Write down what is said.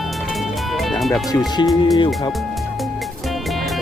ย่างแบบชิวๆครับ